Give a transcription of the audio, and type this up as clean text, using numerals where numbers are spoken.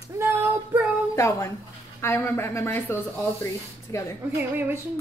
No, bro. That one. I remember I memorized those all three together. Okay, wait, which one?